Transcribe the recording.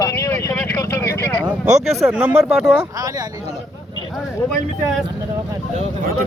दोन्ही SMS करतो मी, ठीक आहे. Okay sir, number पाठवा.